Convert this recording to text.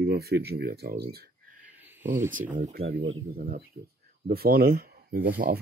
Rüber fehlten schon wieder 1000. Oh, witzig. Na klar, die wollten nicht, dass einer abstürzt. Und da vorne, wenn das mal auf.